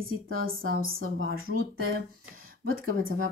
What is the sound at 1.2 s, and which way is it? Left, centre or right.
Speech, right.